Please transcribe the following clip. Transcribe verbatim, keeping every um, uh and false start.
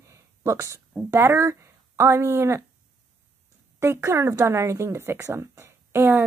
Looks better. I mean, they couldn't have done anything to fix him. And